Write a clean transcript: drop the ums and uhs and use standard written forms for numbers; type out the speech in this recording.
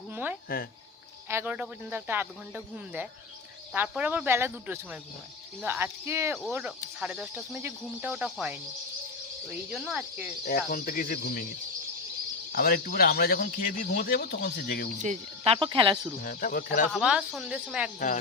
ঘুমোয়। হ্যাঁ। 11টা পর্যন্ত একটা আধ ঘন্টা ঘুম দেয়, তারপর আবার বেলা 2টোর সময় ঘুমায়। কিন্তু আজকে ওর 10:30টার সময় যে ঘুমটা ওটা হয়নি, তো এই জন্য আজকে এখন থেকে সে ঘুমিয়ে গেছে। আবার একটু পরে আমরা যখন খেয়ে দিয়ে ঘুমোতে যাবো তখন সে জেগে উঠবে। তারপর খেলা শুরু। হ্যাঁ, তারপর খেলা শুরু। আবার সন্ধ্যের সময় এক ঘুম। হ্যাঁ।